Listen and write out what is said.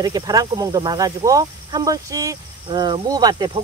이렇게 바람구멍도 막아주고 한 번씩 무밭에.